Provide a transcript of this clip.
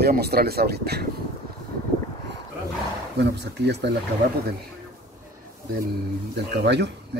Voy a mostrarles ahorita. Bueno, pues aquí ya está el acabado del caballo.